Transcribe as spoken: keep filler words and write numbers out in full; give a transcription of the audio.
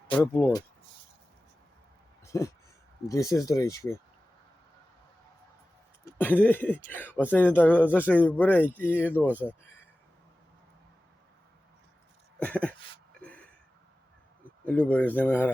Приплод. Дві сестрички. Оце він так за шию бере і носа. Любить з ними грати.